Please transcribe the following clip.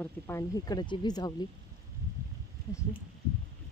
वरती पाणी इकडची भिजावली अशी.